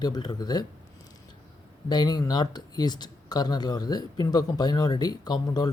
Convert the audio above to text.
Table இருக்குது. Dining north east கார்னரில் வருது. பின்பக்கம் 11 அடி காம்பவுண்ட் வால்.